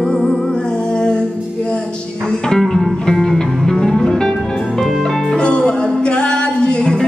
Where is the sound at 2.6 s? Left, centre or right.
Centre.